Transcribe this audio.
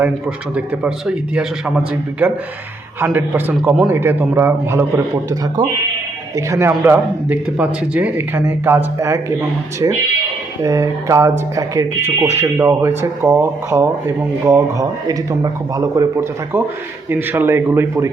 Line প্রশ্ন দেখতে পাচ্ছ। ইতিহাস ও সামাজিক বিজ্ঞান 100% কমন, এটা তোমরা ভালো করে পড়তে থাকো। এখানে আমরা দেখতে পাচ্ছি যে এখানে কাজ এক এবং হচ্ছে কাজ একের কিছু কোশ্চেন দেওয়া হয়েছে, ক, খ এবং গ, ঘ। এটি তোমরা খুব ভালো করে পড়তে থাকো, ইনশাল্লাহ এগুলোই পরীক্ষা।